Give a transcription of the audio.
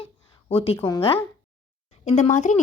ஊற்றிக்கோங்க. இந்த மாதிரி.